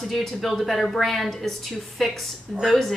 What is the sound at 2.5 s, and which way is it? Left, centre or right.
Speech, centre.